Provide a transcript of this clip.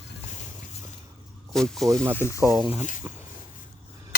โกยๆมาเป็นกองนะครับ